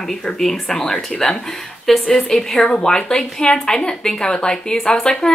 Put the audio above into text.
For being similar to them. This is a pair of wide leg pants. I didn't think I would like these. I was like,